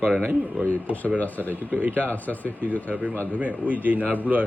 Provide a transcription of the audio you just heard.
করে নাই ওই প্রস্রাবের রাস্তাটাই, কিন্তু এটা আস্তে আস্তে ফিজিওথেরাপির মাধ্যমে ওই যেই নার্ভগুলো।